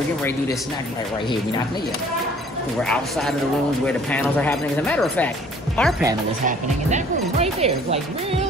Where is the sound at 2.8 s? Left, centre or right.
Centre.